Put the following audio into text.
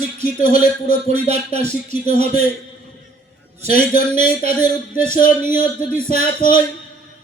শিক্ষিত হলে পুরো পরিবারটা শিক্ষিত হবে। সেই জন্যেই তাদের উদ্দেশ্য নিয়ত যদি সাফ হয়।